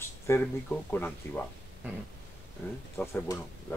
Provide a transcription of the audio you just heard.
Térmico con antivaho. Entonces, bueno, la